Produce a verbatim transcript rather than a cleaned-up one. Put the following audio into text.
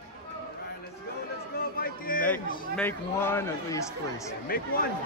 All right, let's go, let's go, Vikings! Make, make one at least, please. Make one.